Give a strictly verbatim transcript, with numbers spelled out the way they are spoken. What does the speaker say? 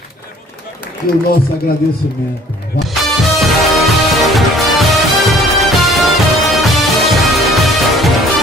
E o nosso agradecimento.